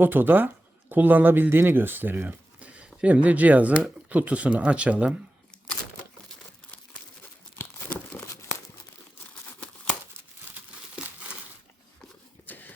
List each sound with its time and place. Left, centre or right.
0.0 s speech: right
7.6 s crumpling: left
11.0 s crumpling: centre
12.5 s a sound: left